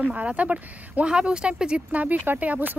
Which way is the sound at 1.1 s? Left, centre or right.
Right.